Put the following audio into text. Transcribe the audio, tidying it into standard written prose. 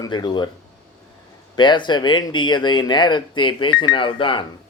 மறந்திடுவர். பேச வேண்டியதை நேரத்தே பேசினால்தான்.